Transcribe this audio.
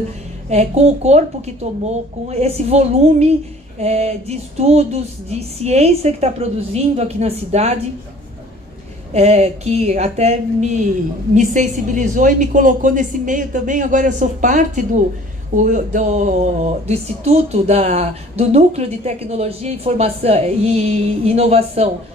Com o corpo que tomou, com esse volume de estudos, de ciência que está produzindo aqui na cidade, que até me sensibilizou e me colocou nesse meio também. Agora eu sou parte do Instituto, do Núcleo de Tecnologia, Informação e Inovação.